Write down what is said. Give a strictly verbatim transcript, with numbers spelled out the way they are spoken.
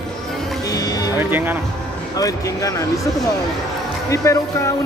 Y a ver quién gana. A ver quién gana, ¿listo? Como... Y pero cada uno.